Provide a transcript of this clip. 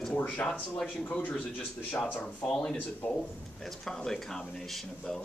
Poor shot selection, coach, or is it just the shots aren't falling? Is it both? It's probably a combination of both.